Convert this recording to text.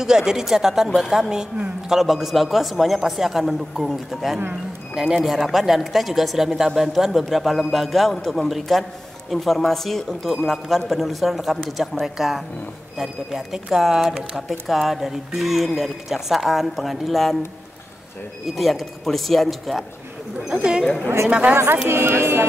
Juga jadi catatan buat kami. Kalau bagus-bagus semuanya pasti akan mendukung gitu kan. Nah, ini yang diharapkan, dan kita juga sudah minta bantuan beberapa lembaga untuk memberikan informasi untuk melakukan penelusuran rekam jejak mereka. Dari PPATK, dari KPK, dari BIN, dari Kejaksaan, Pengadilan, itu yang kepolisian juga. Oke, terima kasih.